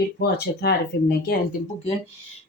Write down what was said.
Bir poğaça tarifimle geldim. Bugün.